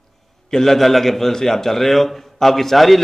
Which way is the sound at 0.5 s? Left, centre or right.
Centre.